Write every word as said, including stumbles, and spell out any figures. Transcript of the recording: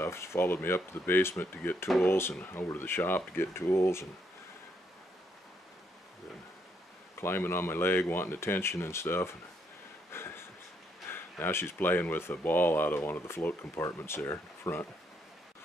Followed me up to the basement to get tools and over to the shop to get tools, and then climbing on my leg wanting attention and stuff. Now she's playing with a ball out of one of the float compartments there in front.